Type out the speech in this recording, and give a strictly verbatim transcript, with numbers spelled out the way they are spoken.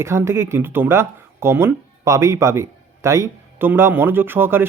এখান থেকে কিন্তু তোমরা কমন পাবেই পাবে। তাই তোমরা মনোযোগ সহকারে।